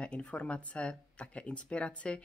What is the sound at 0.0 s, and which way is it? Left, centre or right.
Speech, left.